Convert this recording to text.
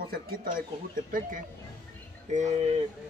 Cerquita de Cojutepeque.